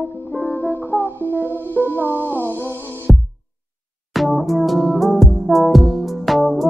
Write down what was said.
To the classic novel. Don't you lose sight of.